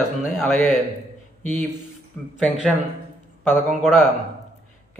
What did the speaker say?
చేస్తుంది. అలాగే ఈ పెన్షన్ పథకం కూడా.